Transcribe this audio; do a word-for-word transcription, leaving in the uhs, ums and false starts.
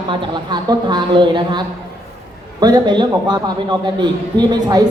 มาจากราคาต้นทางเลยนะครับ ไม่ว่าจะเป็นเรื่องของความความเป็นออร์แกนิกที่ไม่ใช้